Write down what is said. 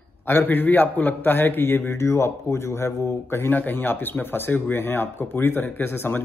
अगर फिर भी आपको लगता है कि ये वीडियो आपको जो है वो कहीं ना कहीं आप इसमें फंसे हुए हैं, आपको पूरी तरीके से समझ